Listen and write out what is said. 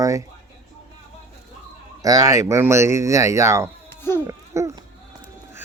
อย เอ้ยมันมือที่ไหนเจ้า